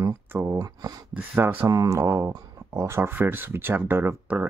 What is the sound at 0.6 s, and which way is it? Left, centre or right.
Speech, right.